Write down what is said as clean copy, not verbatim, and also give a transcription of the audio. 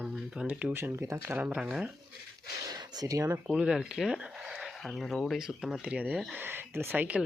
இப்போ வந்து டியூஷனுக்கு தான் கிளம்புறாங்க. சரியான குளிராக இருக்குது. அங்கே ரோடே சுத்தமாக தெரியாது. இதில் சைக்கிள்.